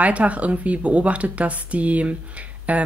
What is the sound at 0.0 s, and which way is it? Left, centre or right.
Speech, right.